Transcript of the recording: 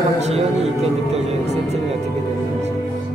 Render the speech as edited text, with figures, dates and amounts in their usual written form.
지연이 있게 느껴져요. 세팅이 어떻게 됐는지.